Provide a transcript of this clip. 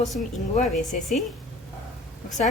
కోసం ఇంగువ వేసేసి ఒకసారి.